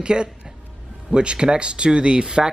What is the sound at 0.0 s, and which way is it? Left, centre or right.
Speech, right.